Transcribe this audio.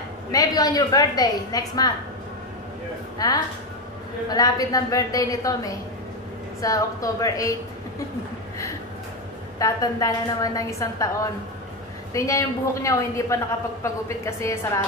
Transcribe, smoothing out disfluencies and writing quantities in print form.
Maybe on your birthday next month. Yeah. Ha? Malapit ng birthday ni Tom eh. Sa October 8. Tatanda na naman ng isang taon. Tingnan yung buhok niya, oh, hindi pa nakapagpagupit kasi sarado.